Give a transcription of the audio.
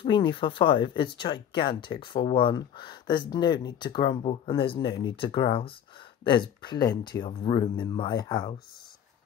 Weeny for five, it's gigantic for one. There's no need to grumble and there's no need to grouse. There's plenty of room in my house.